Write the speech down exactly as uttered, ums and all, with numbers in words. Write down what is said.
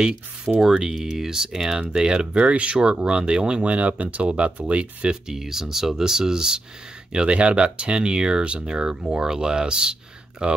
Late forties, and they had a very short run. They only went up until about the late fifties, and so this is, you know, they had about ten years in there, more or less, uh,